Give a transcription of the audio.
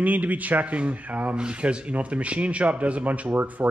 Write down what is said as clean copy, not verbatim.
You need to be checking because, you know, if the machine shop does a bunch of work for